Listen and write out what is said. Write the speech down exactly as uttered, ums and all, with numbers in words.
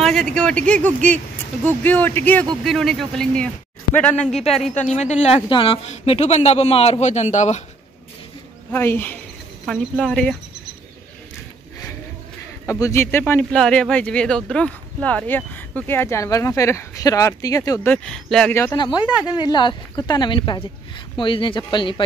जद के उठ गई गुग्गी, गुग्गी उठ गई, गुग्गी नूं नहीं चुक लेंगे। बेटा नंगी पैरी तो नहीं मैं तैनूं लै के जाना मिठू, बंदा बीमार हो जांदा वा। भाई पानी पिला रहे आ, अबू जी इधर पानी पिला रहे आ, भाई जवेद उधरों पिला रहे आ, क्योंकि आ जानवर ना फिर शरारती आ ते उधर लै के जाओ ते ना। मोहित आ जा मेरे लाल, कुत्ता ना मैनू पै जे। मोहित ने चप्पल नहीं पाई।